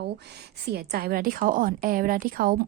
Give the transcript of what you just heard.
เสียใจเวลาที่เขาอ่อนแอ เวลาที่เขา